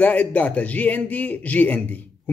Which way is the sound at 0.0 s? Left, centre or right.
Left.